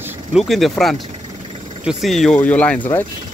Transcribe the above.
Look in the front to see your lines, right?